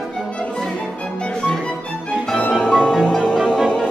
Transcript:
Musik, Geschick.